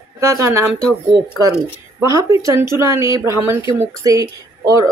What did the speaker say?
का नाम था गोकर्ण। वहां पे चंचुला ने ब्राह्मण के मुख से और